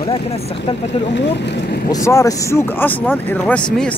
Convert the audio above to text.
ولكن هسه اختلفت الأمور وصار السوق أصلا الرسمي.